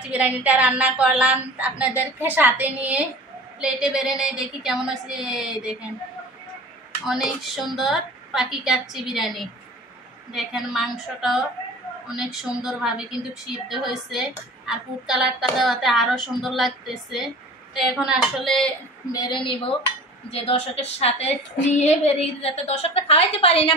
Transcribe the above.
বিরিয়ানিটা রান্না করলাম আপনাদেরকে সাথে নিয়ে। প্লেটে বেড়ে নেই, দেখি কেমন হয়েছে। দেখেন অনেক সুন্দর পাখি কাচ্চি বিরিয়ানি। দেখেন মাংসটাও অনেক সুন্দরভাবে কিন্তু সিদ্ধ হয়েছে, আর ফুড কালারটা দেওয়াতে আরও সুন্দর লাগতেছে। তো এখন আসলে বেড়ে নিব, যে দর্শকের সাথে নিয়ে বেরিয়ে যাতে দর্শককে খাওয়াইতে পারি না।